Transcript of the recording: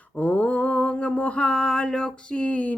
ওং Mahalakshmi.